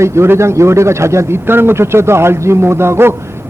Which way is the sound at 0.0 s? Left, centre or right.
Right.